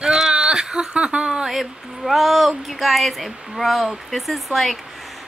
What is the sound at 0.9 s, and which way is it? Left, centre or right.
Speech, right.